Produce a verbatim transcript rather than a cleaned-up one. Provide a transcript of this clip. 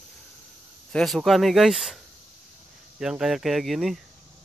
Saya suka nih guys, yang kayak kayak gini.